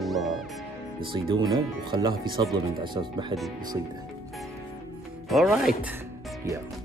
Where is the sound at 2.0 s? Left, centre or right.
Centre.